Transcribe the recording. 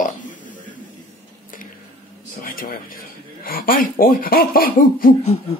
Давай, давай. Ай, ой, а.